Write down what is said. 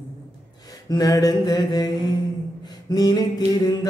நடந்ததை நினைத்திருந்த.